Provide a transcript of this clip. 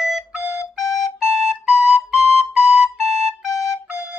(no speech)